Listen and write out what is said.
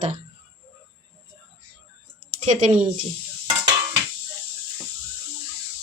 থেতে নিয়েছি।